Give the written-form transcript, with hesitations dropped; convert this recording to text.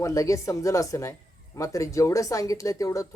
लगेच समजेल असं नाही, मात्र जेवढं सांगितलं तेवढं.